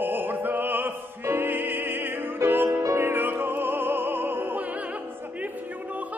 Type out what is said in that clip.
O'er the field of miracles. Where, if you know.